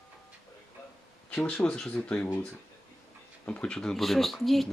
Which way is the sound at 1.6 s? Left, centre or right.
Centre.